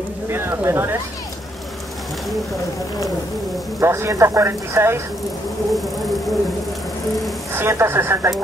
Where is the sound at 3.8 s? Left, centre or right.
Right.